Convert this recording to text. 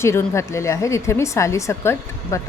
चिरून घातलेले आहेत. इथे मी सालीसकट.